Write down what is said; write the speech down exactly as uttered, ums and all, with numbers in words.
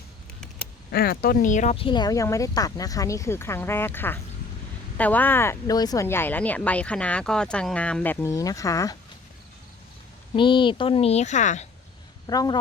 อ่าต้นนี้รอบที่แล้วยังไม่ได้ตัดนะคะ นี่คือครั้งแรกค่ะ แต่ว่าโดยส่วนใหญ่แล้วเนี่ยใบคะน้าก็จะงามแบบนี้นะคะ นี่ต้นนี้ค่ะ ร่อง